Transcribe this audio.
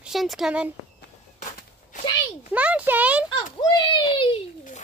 Shane's coming. Shane! Come on, Shane! Oh, wee!